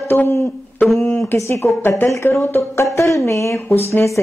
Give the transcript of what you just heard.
तुम किसी को कत्ल करो तो कत्ल में हुस्न।